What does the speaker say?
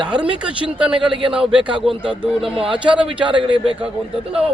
ಧಾರ್ಮಿಕ ಚಿಂತನೆಗಳಿಗೆ ನಾವು ಬೇಕಾಗುವಂಥದ್ದು, ನಮ್ಮ ಆಚಾರ ವಿಚಾರಗಳಿಗೆ ಬೇಕಾಗುವಂಥದ್ದು ನಾವು.